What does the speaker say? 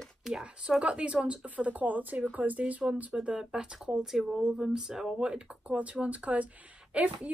Yeah, so I got these ones for the quality because these ones were the better quality of all of them, so I wanted quality ones because if you